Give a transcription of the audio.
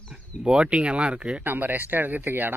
Boating எல்லாம் இருக்குது. நம்ம ரெஸ்ட் எடுக்கிறதுக்கு இடம்.